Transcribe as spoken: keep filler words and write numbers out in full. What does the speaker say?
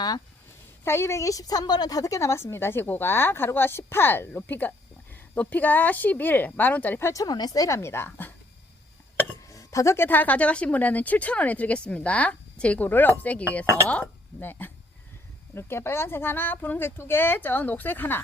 자, 이백이십삼 번은 다섯 개 남았습니다. 재고가 가로가 십팔, 높이가, 높이가 십일, 만원짜리 팔천 원에 세일합니다. 다섯 개 다 가져가신 분에는 칠천 원에 드리겠습니다. 재고를 없애기 위해서. 네. 이렇게 빨간색 하나, 분홍색 두 개, 저 녹색 하나.